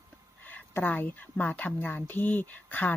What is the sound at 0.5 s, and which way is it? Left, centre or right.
A woman's voice, left.